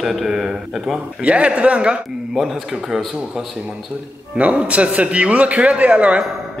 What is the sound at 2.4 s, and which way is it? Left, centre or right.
Speech, centre.